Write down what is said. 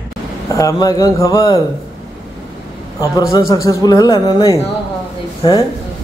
ଆମା, କ'ଣ ଖବର? Operation successful ହେଲା ନା ନାଇଁ? ହେଁ।